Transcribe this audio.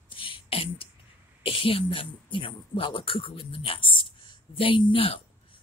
and hand them, you know, well, a cuckoo in the nest. They know.